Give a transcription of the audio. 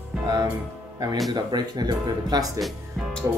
And we ended up breaking a little bit of the plastic. But